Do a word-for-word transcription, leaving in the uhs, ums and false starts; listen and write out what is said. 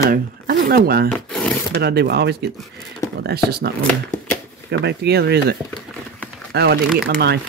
I don't know why, but I do. I always get, well, that's just not gonna go back together, is it? Oh, I didn't get my knife.